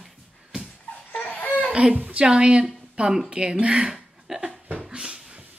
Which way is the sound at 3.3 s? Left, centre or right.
Right.